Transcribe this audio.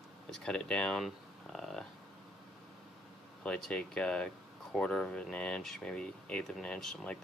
Just cut it down. Probably take a quarter of an inch, maybe eighth of an inch, something like